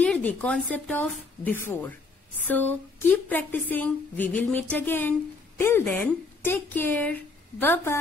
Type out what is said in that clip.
The concept of before. So keep practicing. We will meet again. Till then, take care. Bye-bye.